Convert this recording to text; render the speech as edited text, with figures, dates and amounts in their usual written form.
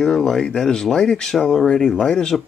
Light, that is light accelerating. Light is a